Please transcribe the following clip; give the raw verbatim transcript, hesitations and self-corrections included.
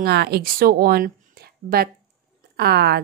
Igsuon, but uh,